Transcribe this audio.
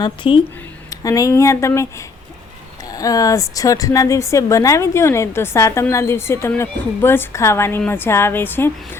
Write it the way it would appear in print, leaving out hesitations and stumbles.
નથી. અને અહીંયા તમે છઠના દિવસે બનાવી દો ને તો સાતમના દિવસે તમને ખૂબ જ ખાવાની મજા આવે છે.